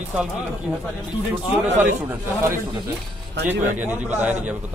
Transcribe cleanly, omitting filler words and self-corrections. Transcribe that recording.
20 साल की लड़की है, सारे स्टूडेंट्स हैं, सारे स्टूडेंट्स हैं। ये कोई आइडिया नहीं जी, बताया नहीं गया।